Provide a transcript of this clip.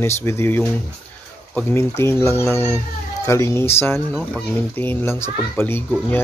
Honest with you, yung pag-maintain lang ng kalinisan, no? Pag-maintain lang sa pagpaligo niya.